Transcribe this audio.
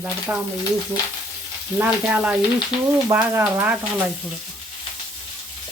తగ్గుతా ఉంది యూసు. ఇన్నాళ్ళు చాలా యూసు బాగా రావటంలా ఇప్పుడు.